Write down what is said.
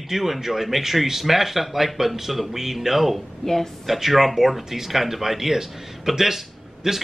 Do enjoy it, make sure you smash that like button so that we know that you're on board with these kinds of ideas. But this